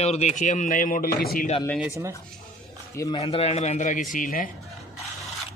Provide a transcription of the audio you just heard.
और देखिए हम नए मॉडल की सील डाल लेंगे इसमें। ये महिंद्रा एंड महिंद्रा की सील है।